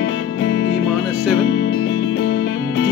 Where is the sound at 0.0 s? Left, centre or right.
Left.